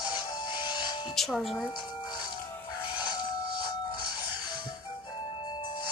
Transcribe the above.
Charizard.